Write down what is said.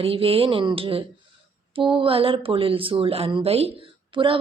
அறிவேனென்று பூவளர் பொழில்சூழ் அன்பை.